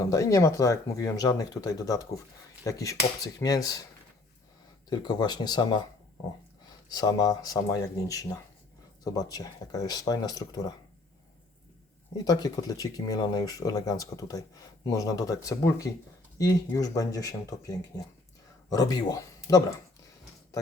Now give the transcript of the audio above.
I nie ma to, tak jak mówiłem, żadnych tutaj dodatków, jakichś obcych mięs, tylko właśnie sama jagnięcina. Zobaczcie, jaka jest fajna struktura. I takie kotleciki mielone już elegancko tutaj można dodać cebulki i już będzie się to pięknie robiło. Dobra.